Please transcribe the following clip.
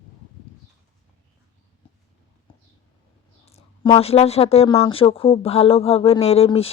মশলার সাথে মাংস খুব ভালোভাবে নেড়ে মিশিয়ে।